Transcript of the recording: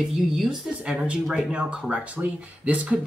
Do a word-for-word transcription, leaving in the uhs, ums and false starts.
If you use this energy right now correctly, this could